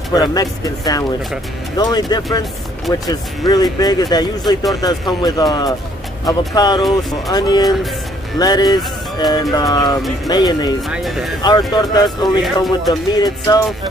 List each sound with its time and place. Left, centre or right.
0.1 s speech: centre
6.8 s speech: centre
7.2 s speech: centre
10.9 s speech: centre
11.4 s speech: centre